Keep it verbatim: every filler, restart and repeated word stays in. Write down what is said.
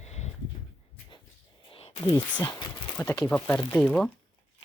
Дивіться, отакий папер диво.